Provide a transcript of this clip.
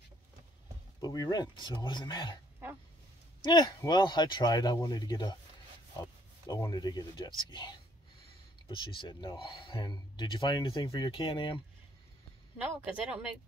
But we rent, so what does it matter? Yeah. Yeah, well, I tried. I wanted to get a jet ski, but she said no. And did you find anything for your Can-Am? No, because they don't make.